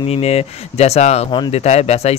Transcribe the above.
ने जैसा हॉर्न देता है वैसा ही।